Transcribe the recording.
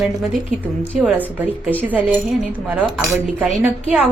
कमेंटमध्ये की तुमची ओळा सुपारी कशी झाली आहे आणि तुम्हाला आवडली का, आणि नक्की.